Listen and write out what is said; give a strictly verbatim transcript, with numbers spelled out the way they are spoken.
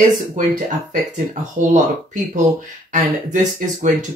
Is going to affect a whole lot of people, and this is going to